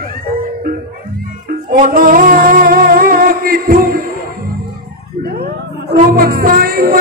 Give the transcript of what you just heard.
Ono kidung rumeksa.